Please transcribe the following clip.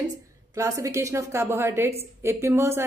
Classification of carbohydrates, epimers.